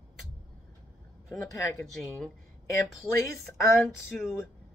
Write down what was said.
From the packaging and place onto